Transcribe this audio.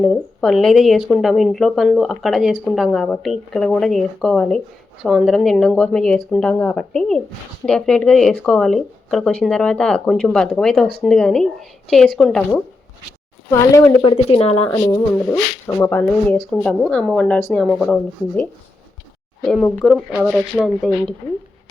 పనులు అయితే చేసుకుంటాము. ఇంట్లో పనులు అక్కడ చేసుకుంటాం కాబట్టి ఇక్కడ కూడా చేసుకోవాలి. సో అందరం తినడం కోసమే చేసుకుంటాం కాబట్టి డెఫినెట్గా చేసుకోవాలి. ఇక్కడికి వచ్చిన తర్వాత కొంచెం బద్ధకం అయితే వస్తుంది కానీ చేసుకుంటాము. వాళ్ళే వండి పెడితే తినాలా అని ఏమి ఉండదు. అమ్మ పనులు మేము చేసుకుంటాము, అమ్మ వండాల్సిన అమ్మ కూడా వండుతుంది. మేము ముగ్గురు ఎవరు వచ్చినా అంతే ఇంటికి.